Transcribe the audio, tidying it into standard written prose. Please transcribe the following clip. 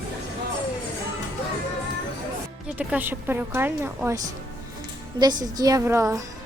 Є така ще перукарня, ось. 10 євро.